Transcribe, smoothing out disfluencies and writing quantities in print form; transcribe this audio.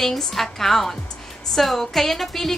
Things account. So, kaya napili